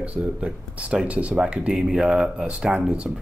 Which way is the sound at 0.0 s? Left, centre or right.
Centre.